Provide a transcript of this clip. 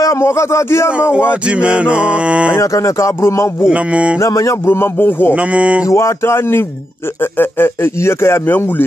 Ya mɔgɔ ka taga k'i ma waati mɛn nɔ. An y'a kana k'a bolo man bon. N'a ma ɲa bolo man bon kɔ. I wa taga ni yɛ kɛ ya mɛ wule.